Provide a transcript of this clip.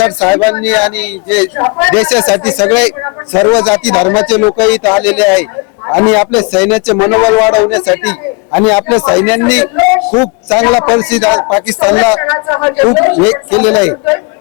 साहेबांनी आणि जे देशासाठी सगळे सर्व जाती धर्माचे लोक इथं आलेले आहे आणि आपल्या सैन्याचे मनोबल वाढवण्यासाठी आणि आपल्या सैन्यांनी खूप चांगला परिस्थिती पाकिस्तानला खूप हे केलेलं आहे.